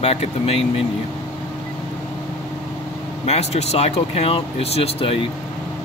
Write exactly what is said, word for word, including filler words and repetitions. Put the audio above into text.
Back at the main menu. Master cycle count is just a